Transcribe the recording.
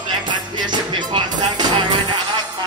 Like a spaceship, it pass and car and a act.